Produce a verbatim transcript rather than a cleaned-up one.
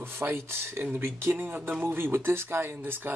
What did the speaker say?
A fight in the beginning of the movie with this guy and this guy.